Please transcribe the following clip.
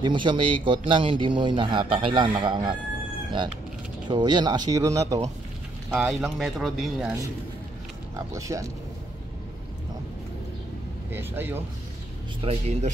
Hindi mo siya maiikot nang hindi mo hinahata. Kailangan nakaangat. Yan. So yan, naka-zero na to. Ilang metro din yan. Tapos yan. No? SI oh. Strike.